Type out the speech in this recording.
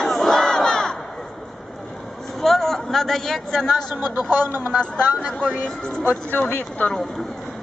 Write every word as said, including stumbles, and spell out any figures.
Слово надається нашому духовному наставникові отцю Віктору.